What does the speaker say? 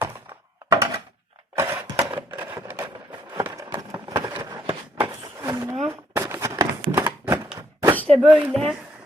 Sonra işte böyle.